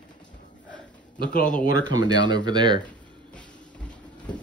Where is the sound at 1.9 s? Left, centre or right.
Centre.